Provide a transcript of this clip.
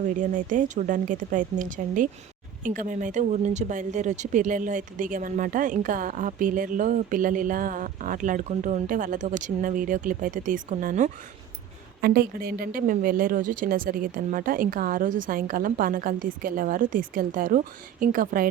వీడియోని అయితే చూడడానికి అయితే ప్రయత్నించండి. ఇంకా మేమైతే ఊరు నుంచి బయలుదేరి వచ్చి పీలేరులో అయితే దిగామన్నమాట. ఇంకా ఆ పీలేరులో పిల్లలు ఇలా ఆటలాడుకుంటూ ఉంటే వాళ్ళతో ఒక చిన్న వీడియో క్లిప్ అయితే తీసుకున్నాను. అంటే ఇక్కడ ఏంటంటే మేము వెళ్ళే రోజు చిన్న సరిగీత అనమాట. ఇంకా ఆ రోజు సాయంకాలం పానకాలు తీసుకెళ్లేవారు తీసుకెళ్తారు. ఇంకా ఫ్రైడే.